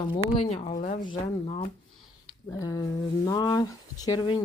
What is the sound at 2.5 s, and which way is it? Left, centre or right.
Speech, centre.